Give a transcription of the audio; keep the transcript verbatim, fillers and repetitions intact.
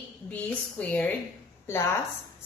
B squared plus